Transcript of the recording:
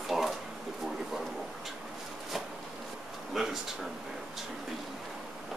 Far the word of our Lord. Let us turn now to the